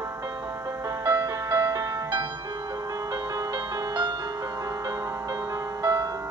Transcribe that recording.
(no speech)